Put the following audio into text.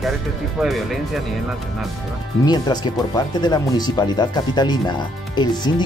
Este tipo de violencia a nivel nacional, ¿verdad? Mientras que por parte de la Municipalidad Capitalina, el síndico